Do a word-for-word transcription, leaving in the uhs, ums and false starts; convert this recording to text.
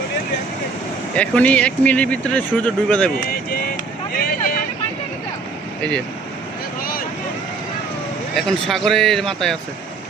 এখনই এক মিনিটের ভিতরে সূর্য ডুবে যাব। এই যে এখন সাগরের মাথায় আছে।